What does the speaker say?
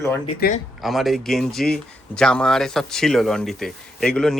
লন্ড্রিতে আমার এই গেঞ্জি জামা আর এসব ছিল লন্ড্রিতে, এগুলো।